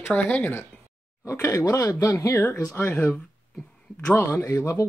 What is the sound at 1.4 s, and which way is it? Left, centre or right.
Speech, left.